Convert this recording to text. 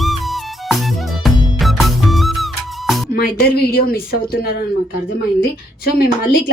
మా ఇద్దరు video miss అవుతున్నారని మాకు అర్థమైంది. సో మేము మళ్ళీ.